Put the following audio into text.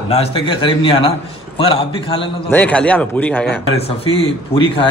नाश्ते के करीब नहीं आना, मगर आप भी खा लेना तो। नहीं खा लिया मैं, पूरी खा गया। अरे सफ़ी पूरी खा।